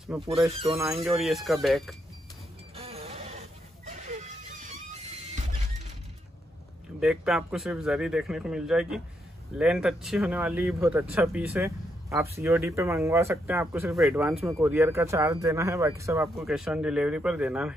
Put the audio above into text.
इसमें पूरा स्टोन आएंगे। और ये इसका बैक पे आपको सिर्फ जरी देखने को मिल जाएगी। लेंथ अच्छी होने वाली, बहुत अच्छा पीस है। आप COD पे मंगवा सकते हैं, आपको सिर्फ एडवांस में कोरियर का चार्ज देना है, बाकी सब आपको cash on delivery पर देना है।